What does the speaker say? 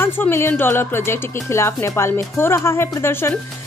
500 million dollar project के खिलाफ नेपाल में हो रहा है प्रदर्शन।